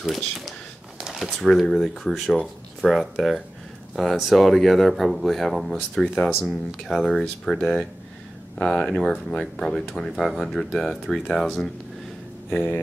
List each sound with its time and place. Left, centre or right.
0.0 s speech: centre
1.0 s a sound: centre
1.4 s speech: centre
6.8 s speech: centre
12.4 s speech: left